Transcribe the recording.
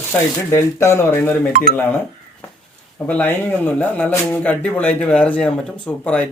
ആയിട്ട് ഡെൽറ്റ എന്ന് പറയുന്ന ഒരു മെറ്റീരിയലാണ്. അപ്പോൾ ലൈനിങ് ഒന്നുമില്ല, നല്ല നിങ്ങൾക്ക് അടിപൊളിയായിട്ട് വെയർ ചെയ്യാൻ പറ്റും, സൂപ്പറായിട്ട്.